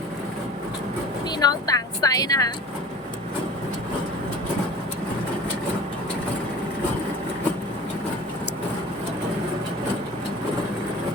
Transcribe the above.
พี่น้องต่างไซส์นะคะ